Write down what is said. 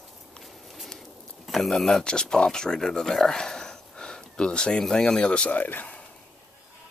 And then that just pops right out of there. Do the same thing on the other side.